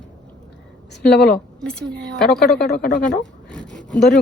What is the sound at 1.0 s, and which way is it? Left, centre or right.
Speech, left.